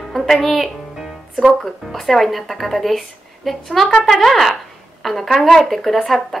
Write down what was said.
本当にすごくお世話になった方です。で、その方が考えてくださった。